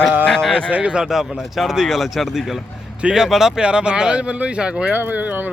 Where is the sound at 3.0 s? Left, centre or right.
Centre.